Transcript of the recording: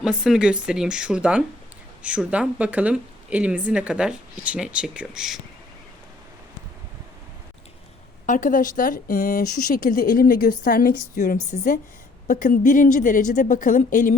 Yapmasını göstereyim şuradan. Şuradan bakalım elimizi ne kadar içine çekiyormuş. Arkadaşlar şu şekilde elimle göstermek istiyorum size. Bakın birinci derecede bakalım elimi.